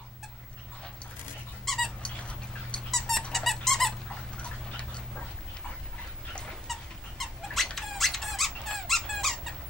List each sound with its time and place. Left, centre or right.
2.0 s bird: left
2.9 s squeak: centre
4.4 s tick-tock: left
6.7 s squeak: centre